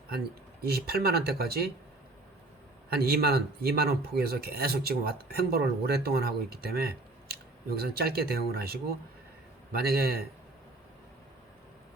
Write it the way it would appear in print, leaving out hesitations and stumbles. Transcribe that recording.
한 28만원대까지 한 2만원, 2만원 폭에서 계속 지금 횡보를 오랫동안 하고 있기 때문에 여기서 짧게 대응을 하시고, 만약에